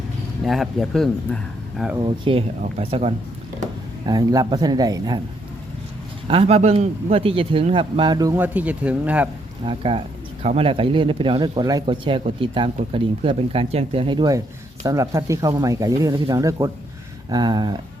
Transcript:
นะครับ อย่าเพิ่งโอเค ออกไปซะก่อน รับบ่ทันได้นะครับ อ่ะมาเบิ่งงวดที่จะถึงนะครับ มาดูงวดที่จะถึงนะครับ ก็เข้ามาแล้วก็อย่าลืมนะพี่น้องเด้อกดไลค์กดแชร์กดติดตามกดกระดิ่งเพื่อเป็นการแจ้งเตือนให้ด้วยสำหรับท่านที่เข้ามาใหม่ก็อย่าลืมนะพี่น้องเด้อกด